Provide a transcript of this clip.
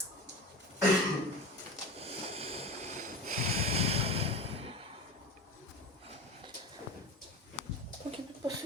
Поки підписуєтесь.